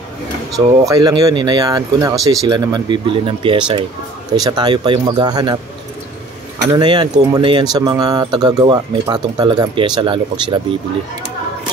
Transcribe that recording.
So okay lang yun, hinayaan ko na kasi sila naman bibili ng pyesa eh. Kaysa tayo pa yung maghahanap. Ano na yan, common na yan sa mga tagagawa. May patong talaga ang pyesa lalo pag sila bibili.